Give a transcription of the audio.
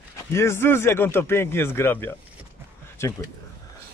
Jezus, jak on to pięknie zgrabia. Dziękuję.